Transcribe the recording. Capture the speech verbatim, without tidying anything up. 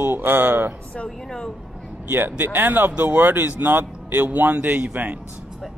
Uh, So you know, yeah, the end of the world is not a one-day event. But.